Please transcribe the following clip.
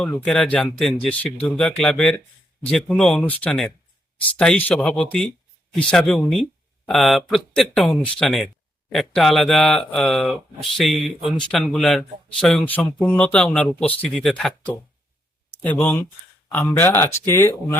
লোকেরা জানতেন যে শিবদুর্গা ক্লাবের যে কোনো অনুষ্ঠানের স্থায়ী সভাপতি হিসাবে উনি প্রত্যেকটা অনুষ্ঠানের একটা আলাদা সেই অনুষ্ঠানগুলার স্বয়ং সম্পূর্ণতা ওনার উপস্থিতিতে থাকতো। এবং আমরা আজকে ওনার